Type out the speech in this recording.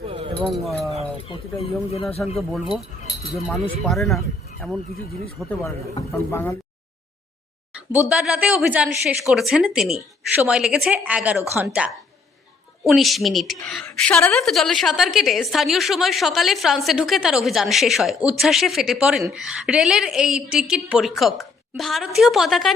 এবং প্রতিটা ইয়ং জেনারেশনকে বলবো যে মানুষ পারে না এমন কিছু জিনিস হতে পারে না, কারণ বাঙালি। বুধবার রাতে অভিযান শেষ করেছেন তিনি। সময় লেগেছে 11 ঘন্টা 19 মিনিট। সারা রাত জলে সাঁতার কেটে স্থানীয় সময় সকালে ফ্রান্সে ঢুকে তার অভিযান শেষ হয়। উচ্ছ্বাসে ফেটে পড়েন রেলের এই টিকিট পরীক্ষক। ভারতীয় পতাকা।